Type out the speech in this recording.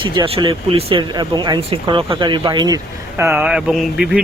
যে আসলে পুলিশের এবং আইন শৃঙ্খলা রক্ষাকারী বাহিনীর এবং বিভিন্ন।